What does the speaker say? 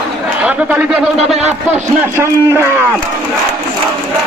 হাতে তালি দিয়ে বলতে হবে, আপোষ না সংগ্রাম।